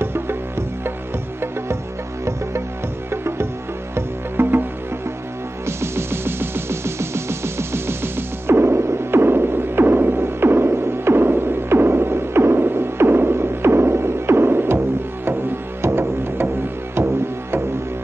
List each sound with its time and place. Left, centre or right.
0.0 s music: right
3.1 s music: right
3.9 s music: right
5.7 s music: right